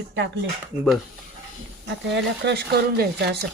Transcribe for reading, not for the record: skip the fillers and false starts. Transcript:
टाकले. बर. आता याला क्रश करून घ्यायचं असं.